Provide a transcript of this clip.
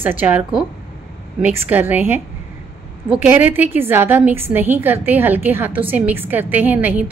अचार को मिक्स कर रहे हैं। वो कह रहे थे कि ज़्यादा मिक्स नहीं करते, हल्के हाथों से मिक्स करते हैं, नहीं।